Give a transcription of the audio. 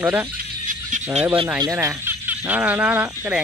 Nữa đó. Rồi ở bên này nữa nè. Nó cái đèn.